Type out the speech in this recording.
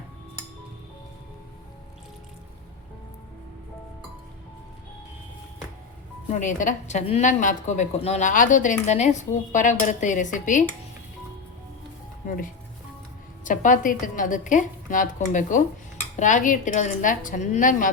ನೋಡಿ, ಈ ಥರ ಚೆನ್ನಾಗಿ ನಾದ್ಕೋಬೇಕು. ನಾವು ನಾದೋದ್ರಿಂದನೇ ಸೂಪರಾಗಿ ಬರುತ್ತೆ ಈ ರೆಸಿಪಿ. ನೋಡಿ, ಚಪಾತಿ ಹಿಟ್ಟನ್ನ ಅದಕ್ಕೆ ನಾದ್ಕೊಬೇಕು. ರಾಗಿ ಹಿಟ್ಟಿರೋದ್ರಿಂದ ಚೆನ್ನಾಗಿ.